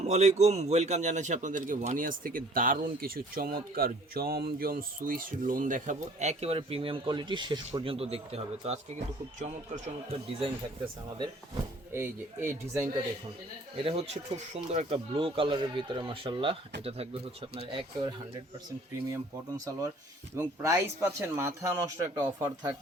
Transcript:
আলাইকুম, welcome জানাচ্ছি আপনাদেরকে ওয়ান ইয়ার্স থেকে। দারুণ কিছু চমৎকার জমজম সুইস লোন দেখাবো, একেবারে প্রিমিয়াম কোয়ালিটি, শেষ পর্যন্ত দেখতে হবে। তো আজকে কিন্তু খুব চমৎকার চমৎকার ডিজাইন থাকতেছে আমাদের। এই যে এই ডিজাইনটা দেখুন, এটা হচ্ছে খুব সুন্দর একটা ব্লু কালারের ভিতরে মাশাআল্লাহ। এটা থাকবে হচ্ছে আপনার একেবারে 100% প্রিমিয়াম কটন সালোয়ার এবং প্রাইস পাচ্ছেন মাথা নষ্ট একটা অফার।